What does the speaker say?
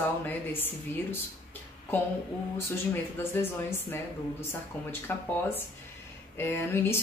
Né, desse vírus com o surgimento das lesões, né, do sarcoma de Kaposi. No início